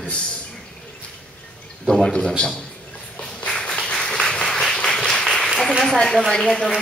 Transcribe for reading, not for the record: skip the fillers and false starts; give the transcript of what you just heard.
です。どうもありがとうございました。東さん、どうもありがとうございました。